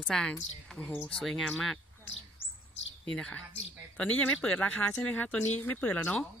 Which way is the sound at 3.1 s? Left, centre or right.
Centre.